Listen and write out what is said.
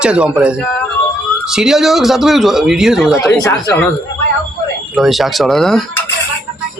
જોવા પડે છે. સિરિયલ જો સાતું, વિડીયો જોવો. શાક. ચલો, શાક સડે છે.